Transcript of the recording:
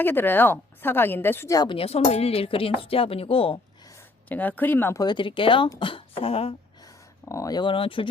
들어요. 사각인데 수제화분이에요. 손으로 일일이 그린 수제화분이고 제가 그림만 보여드릴게요. 사각. 이거는.